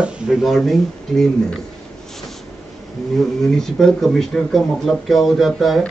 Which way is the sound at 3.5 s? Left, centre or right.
Centre.